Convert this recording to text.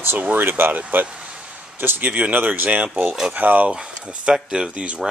So worried about it, but just to give you another example of how effective these